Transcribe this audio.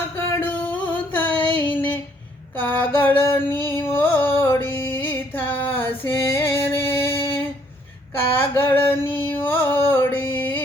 કડું થઈને કાગળની ઓળી થાશે રે, કાગળની ઓળી.